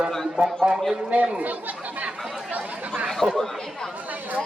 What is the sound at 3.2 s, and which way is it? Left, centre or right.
Speech, right.